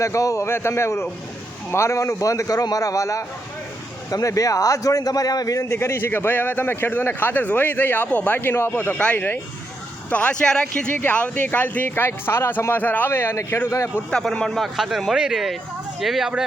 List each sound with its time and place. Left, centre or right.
0.0 s a man's voice: left
0.4 s a man's voice: left
5.7 s a man's voice: left
10.1 s speech: left
12.0 s a man's voice: left
13.7 s a man's voice: left
14.4 s speech: centre
14.8 s speech: centre